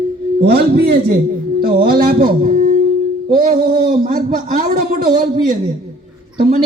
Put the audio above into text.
Hall પીએ છે તો hall આપો. ઓહો, માર પાસે આવડો મોટો હોલ પીએ છે તો મને.